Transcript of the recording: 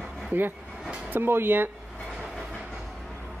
你看，这冒烟。